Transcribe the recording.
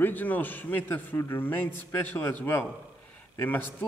Original Shmitta fruit remains special as well. They must still